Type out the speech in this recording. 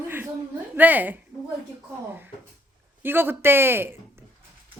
선물? 네. 뭐가 이렇게 커? 이거 그때.